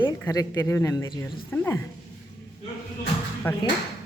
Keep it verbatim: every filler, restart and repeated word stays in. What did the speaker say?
Değil, karaktere önem veriyoruz, değil mi? Bakayım.